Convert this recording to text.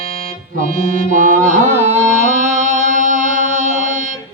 అమ్మా.